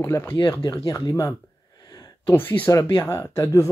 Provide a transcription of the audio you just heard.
La prière derrière l'imam. Ton fils Rabi'a t'a devancé.